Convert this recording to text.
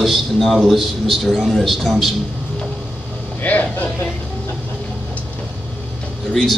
And novelist, Mr. Hunter S. Thompson. Yeah. That reads.